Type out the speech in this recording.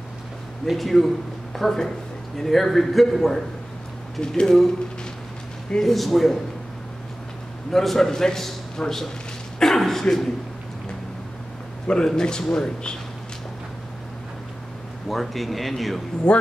Make you perfect in every good work to do His will. Notice what the next verse, excuse me. What are the next words? Working in you.